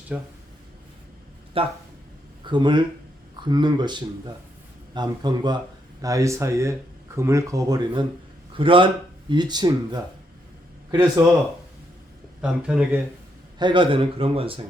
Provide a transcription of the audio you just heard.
딱 금을 긋는 것입니다. 남편과 나이 사이에 금을 그어버리는 그러한 이치입니다. 그래서 남편에게 해가 되는 그런 관상.